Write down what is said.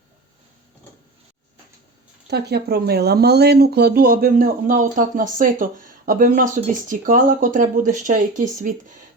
Так я промила малину, кладу, аби вона отак на сито, аби вона собі стікала, котре буде ще якийсь від.